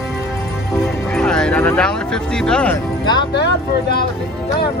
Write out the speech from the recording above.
All right, on a $1.50 bet. Not bad for a $1.50 bet.